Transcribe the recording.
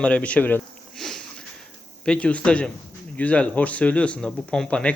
Kamerayı bir çevirelim. Peki ustacığım, güzel, hoş söylüyorsun da bu pompa ne